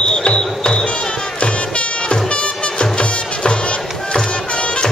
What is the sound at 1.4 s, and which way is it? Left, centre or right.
Music, left.